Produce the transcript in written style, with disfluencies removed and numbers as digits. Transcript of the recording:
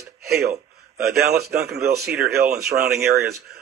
Hail. Dallas, Duncanville, Cedar Hill, and surrounding areas.